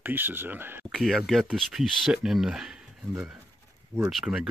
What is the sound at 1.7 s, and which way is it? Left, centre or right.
Speech, centre.